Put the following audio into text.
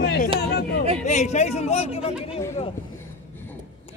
Ey, ya hizo un gol, ¿qué más querés, boludo?